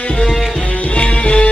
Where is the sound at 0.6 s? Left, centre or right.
Left.